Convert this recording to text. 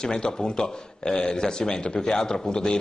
Appunto, risarcimento più che altro appunto dei